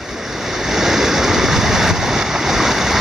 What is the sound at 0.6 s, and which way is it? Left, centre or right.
Waves, centre.